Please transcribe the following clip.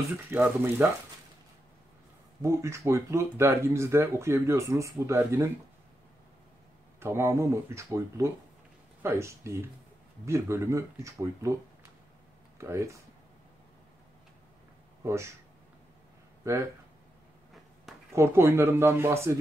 Gözlük yardımıyla bu üç boyutlu dergimizi de okuyabiliyorsunuz. Bu derginin tamamı mı üç boyutlu? Hayır, değil. Bir bölümü üç boyutlu. Gayet hoş. Ve korku oyunlarından bahsediyor.